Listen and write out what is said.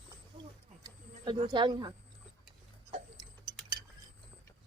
ไปอยู่แถวนี้ค่ะ